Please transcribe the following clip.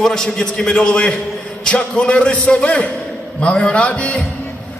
O našem dětském idolovi Chucku Norrisovi. Máme ho rádi.